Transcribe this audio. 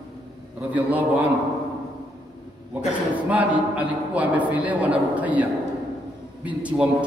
Radhiallahu anhu, wakati Uthmani alikuwa amefelewa na Ruqayya binti wa.